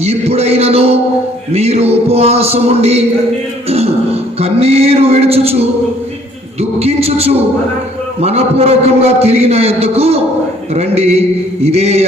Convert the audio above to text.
ఇప్పుడైనను మీరు ఉపవాసముండి కన్నీరు విడుచుచు దుఃఖించుచు మనపూర్వకంగా తిరిగి నా యొద్దకు రండి. ఇదే.